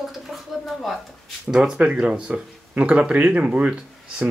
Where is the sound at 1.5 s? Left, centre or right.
Centre.